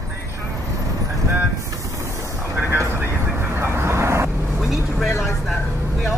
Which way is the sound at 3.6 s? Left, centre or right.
Right.